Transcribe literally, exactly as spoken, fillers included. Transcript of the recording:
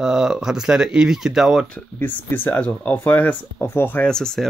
Äh, hat es leider ewig gedauert, bis, bis er, also auf V H S, auf V H S ist er.